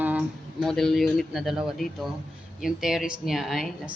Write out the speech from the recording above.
Model unit na dalawa dito. Yung terrace niya ay nasa